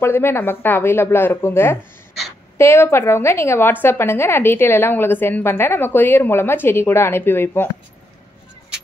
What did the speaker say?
எப்பொழுதுமே நம்மக்கிட்ட அவைலபிளாக இருக்குங்க. தேவைப்படுறவங்க நீங்கள் வாட்ஸ்அப் பண்ணுங்கள், நான் டீட்டெயில் எல்லாம் உங்களுக்கு சென்ட் பண்ணுறேன். நம்ம கொரியர் மூலமாக செடி கூட அனுப்பி வைப்போம்.